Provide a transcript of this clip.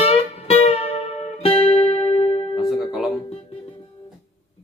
Langsung ke kolom.